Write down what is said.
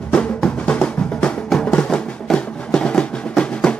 (no speech)